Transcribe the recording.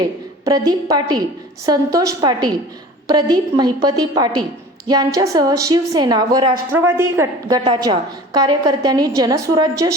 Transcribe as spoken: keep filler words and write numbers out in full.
प्रदीप पाटील, संतोष पाटील, प्रदीप महिपती पाटील यांच्यासह शिवसेना व राष्ट्रवादी गट गटाच्या कार्यकर्त्यांनी जनसुराज्य.